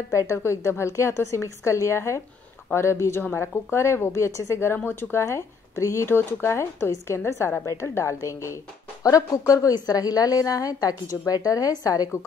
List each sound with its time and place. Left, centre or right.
0.1 s speech: left
5.2 s a woman's voice: left